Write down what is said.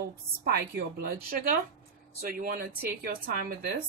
Spike your blood sugar. So you want to take your time with this.